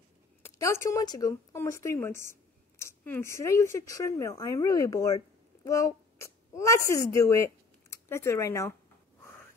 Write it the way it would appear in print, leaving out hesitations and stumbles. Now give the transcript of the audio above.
That was 2 months ago, almost 3 months. Should I use a treadmill? I'm really bored. Well, let's just do it. Let's do it right now.